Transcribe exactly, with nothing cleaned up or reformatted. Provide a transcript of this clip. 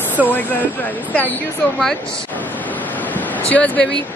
So excited to try this. Thank you so much. Cheers, baby.